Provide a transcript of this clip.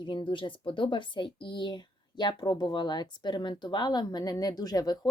Він дуже сподобався, і я пробувала, експериментувала, в мене не дуже виходило.